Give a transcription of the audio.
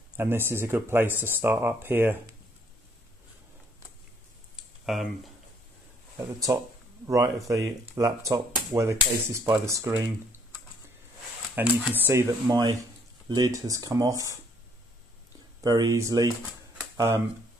And this is a good place to start up here. At the top right of the laptop where the case is by the screen. And you can see that my lid has come off very easily.